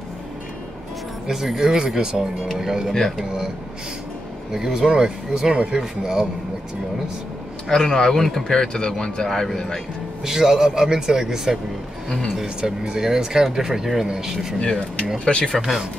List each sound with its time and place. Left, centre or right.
1.2 s speech: centre
4.5 s speech: centre
7.6 s speech: centre
10.2 s speech: centre
14.6 s speech: left
15.5 s speech: centre